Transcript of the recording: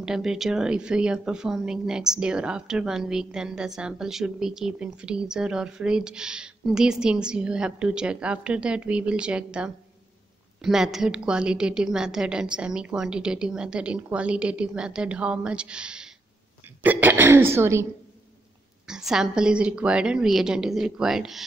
Temperature, or if we are performing next day or after 1 week, then the sample should be kept in freezer or fridge. These things you have to check. After that, we will check the method, qualitative method and semi-quantitative method. In qualitative method, how much sorry, sample is required and reagent is required.